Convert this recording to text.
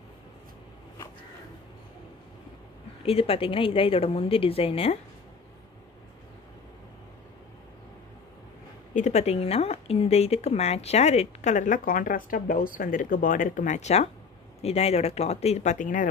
இது பார்த்தீங்கன்னா இதான் இதோட முந்தி டிசைனு. இது பார்த்தீங்கன்னா இந்த இதுக்கு மேட்சாக ரெட் கலரில் கான்ட்ராஸ்ட்டாக ப்ளவுஸ் வந்திருக்கு, பார்டருக்கு மேட்சாக. இதுதான் இதோட கிளாத்து. இது பார்த்தீங்கன்னா.